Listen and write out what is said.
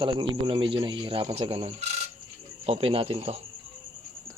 Talagang ibon na medyo nahihirapan sa ganun. Open natin to.